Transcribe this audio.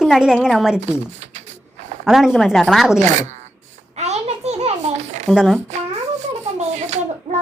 അടിയിൽ എങ്ങനെ അവന്മാരെത്തി? അതാണ് എനിക്ക് മനസ്സിലാത്ത. മാറി കുതിരയാണ്. അയൺ വെച്ച് ഇത് വേണ്ടേ? എന്താണ്? ലാവൊക്കെ എടുക്കണ്ടേ? മറ്റേ.